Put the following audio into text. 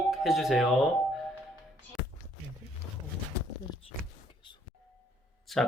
해주세요. 자,